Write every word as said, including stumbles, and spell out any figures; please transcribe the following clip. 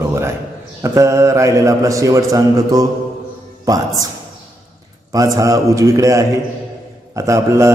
बरोबर आहे. आता राहिलेला आपला शेवटचा अंक तो पाच. पाच हा उजवीकडे आहे. आता आपल्याला.